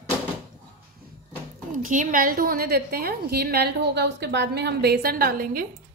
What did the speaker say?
घी melt होने देते हैं। घी मेल्ट होगा उसके बाद में हम बेसन डालेंगे।